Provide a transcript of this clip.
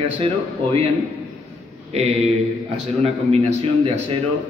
De acero, o bien hacer una combinación de acero